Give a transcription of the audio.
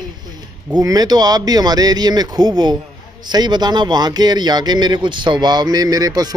घूमे तो आप भी हमारे एरिया में खूब हो, सही बताना वहाँ के और यहाँ के मेरे कुछ स्वभाव में, मेरे पशु।